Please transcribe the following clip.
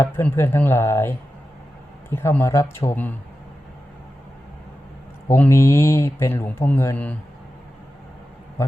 เพื่อนๆทั้งหลาย ที่เข้ามารับชม องค์นี้เป็นหลวงพ่อเงิน วัด